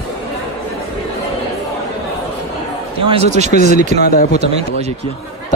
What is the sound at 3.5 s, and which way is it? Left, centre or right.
Speech, left.